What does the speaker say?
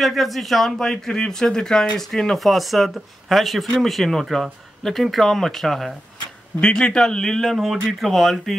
अगर ज़ीशान भाई करीब से दिखाएं, इसकी नफासत है शिफली मशीनों का, लेकिन काम अच्छा है। डिजिटल लीलन होगी क्वालिटी।